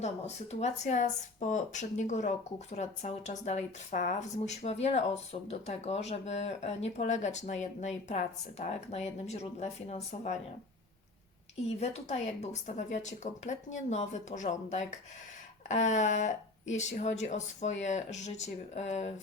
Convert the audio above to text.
Wiadomo, sytuacja z poprzedniego roku, która cały czas dalej trwa, zmusiła wiele osób do tego, żeby nie polegać na jednej pracy, tak, na jednym źródle finansowania. I wy tutaj jakby ustanawiacie kompletnie nowy porządek, jeśli chodzi o swoje życie.